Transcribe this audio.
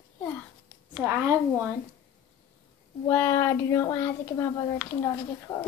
Yeah. So I have one. Wow, I do not want to have to give my brother a $10 gift card.